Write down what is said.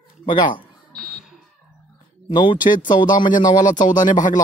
बघा, 9/14 म्हणजे 9ला 14ने भाग.